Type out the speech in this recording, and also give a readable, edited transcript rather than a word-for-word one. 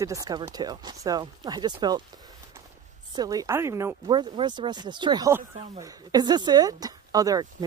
To discover too. So I just felt silly. I don't even know where's the rest of this trail. Is this it? Oh, there.